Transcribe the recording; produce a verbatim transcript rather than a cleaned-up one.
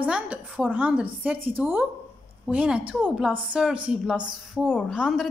four hundred thirty-two، وهنا two plus thirty plus four hundred.